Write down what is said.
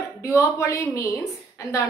Duopoly means എന്താണ്?